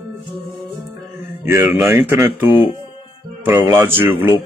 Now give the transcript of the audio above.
Jer na internetu prevlađuju gluposti.